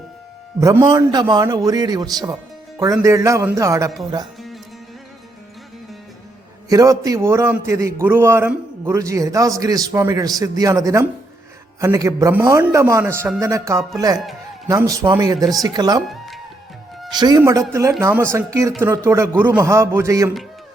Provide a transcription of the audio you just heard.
பிரம்மாண்டமான உரியடி உற்சவம். குழந்தையெல்லாம் வந்து ஆடப்போறா. 21ஆம் தேதி குருவாரம் குருஜி ஹரிதாஸ்கிரி சுவாமிகள் சித்தியான தினம். அன்னைக்கு பிரம்மாண்டமான சந்தன காப்புல நாம் சுவாமியை தரிசிக்கலாம். ஸ்ரீமடத்தில் நாம சங்கீர்த்தனத்தோட குரு மகாபூஜையும்.